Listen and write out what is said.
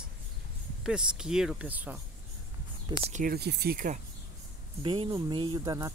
Pesqueiro, pessoal. Pesqueiro que fica bem no meio da natureza.